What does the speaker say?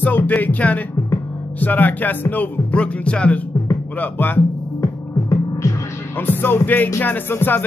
So Dade County. Shout out Casanova, Brooklyn Challenge. What up, boy? I'm so Dade County, sometimes.